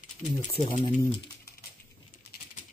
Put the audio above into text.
אני יוצר עננים.